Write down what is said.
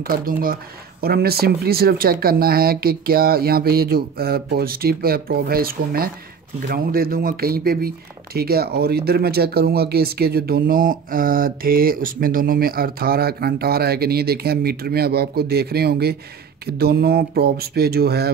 कर दूंगा। और हमने सिंपली सिर्फ चेक करना है कि क्या यहाँ पे ये जो पॉजिटिव प्रोब है इसको मैं ग्राउंड दे दूंगा कहीं पे भी, ठीक है। और इधर मैं चेक करूंगा कि इसके जो दोनों थे उसमें दोनों में अर्थ आ रहा है, करंट आ रहा है कि नहीं। देखें आप मीटर में अब आपको देख रहे होंगे कि दोनों प्रोब्स पे जो है।